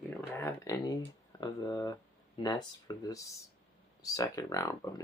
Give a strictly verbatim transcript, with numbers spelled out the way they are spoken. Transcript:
We don't have any of the nests for this second round bonus.